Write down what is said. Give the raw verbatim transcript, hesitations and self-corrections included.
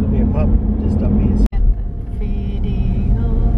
Be a pub just up here. Video.